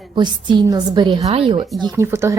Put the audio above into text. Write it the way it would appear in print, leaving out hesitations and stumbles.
Постійно зберігаю їхні фотографії.